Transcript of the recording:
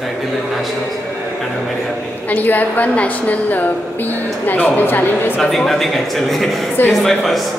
Title at nationals, and I'm very happy. And you have won national B national challenges before? Nothing, Nothing actually. So this is my first.